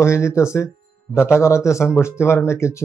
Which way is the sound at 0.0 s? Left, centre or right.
Left.